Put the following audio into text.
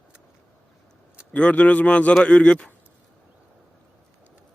Gördüğünüz manzara Ürgüp.